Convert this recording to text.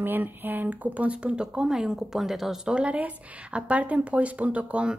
También en coupons.com hay un cupón de $2. Aparte en poise.com.